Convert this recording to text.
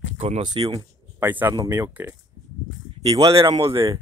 Conocí un paisano mío que igual éramos de